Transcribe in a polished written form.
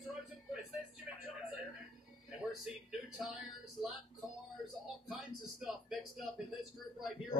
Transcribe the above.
Rosenqvist. There's Jimmie Johnson. And we're seeing new tires, lap cars, all kinds of stuff mixed up in this group right here.